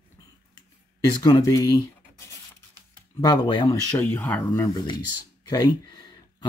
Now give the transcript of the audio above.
is going to be, by the way, I'm going to show you how I remember these, okay?